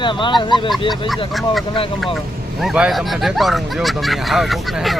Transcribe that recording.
માણસ નહીં ભાઈ, બે પૈસા કમાવે કે ના કમાવે. હું ભાઈ તમને દેખાડું, હું જેવું તમે અહીંયા હાવ કોકને.